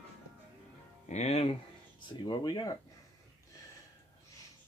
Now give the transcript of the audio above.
And see what we got.